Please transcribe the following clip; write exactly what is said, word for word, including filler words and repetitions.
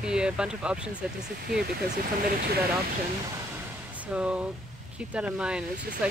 Be a bunch of options that disappear because you're committed to that option. So keep that in mind. It's just like